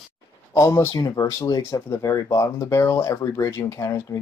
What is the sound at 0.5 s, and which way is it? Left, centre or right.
Speech, left.